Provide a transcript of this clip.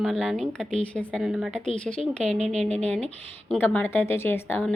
మళ్ళీ అని ఇంకా తీసేసాను అనమాట. తీసేసి ఇంకా ఎండిన అని ఇంకా మడత అయితే చేస్తూ ఉన్నాను.